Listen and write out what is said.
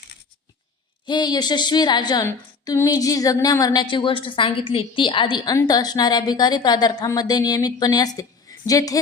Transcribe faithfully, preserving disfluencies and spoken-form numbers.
हे यशस्वी राजन, तुम्ही जी जगण्यामरण्याची गोष्ट सांगितली ती आदी अंत असणाऱ्या भिकारी पदार्थांमध्ये नियमितपणे असते. जेथे.